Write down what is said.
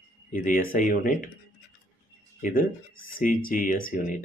இது SI unit, இது CGS unit.